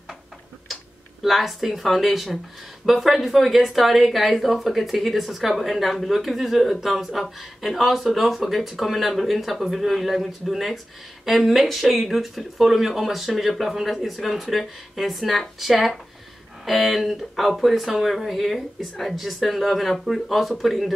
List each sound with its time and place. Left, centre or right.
1.2 s speech: centre